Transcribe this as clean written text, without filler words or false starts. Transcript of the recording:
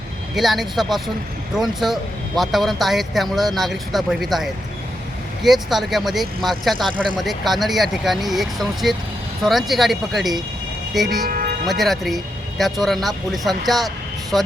गेल्या अनेक दिवसापासून ड्रोनचं वातावरण तर आहेच, त्यामुळं नागरिकसुद्धा भयभीत आहेत. केज तालुक्यामध्ये मागच्याच आठवड्यामध्ये कानडी या ठिकाणी एक संशयित चोरांची गाडी पकडली, ते बी मध्यरात्री. त्या चोरांना पोलिसांच्या.